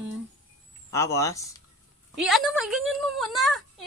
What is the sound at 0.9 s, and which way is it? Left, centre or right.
Speech, centre.